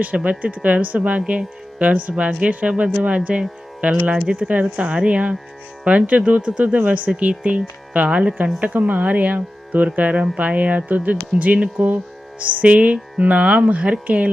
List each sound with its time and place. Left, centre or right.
0.0 s speech: right